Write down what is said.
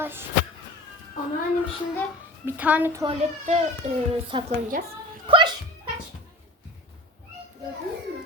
Anneannem şimdi bir tane tuvalette saklanacağız. Koş! Kaç! Gördünüz mü?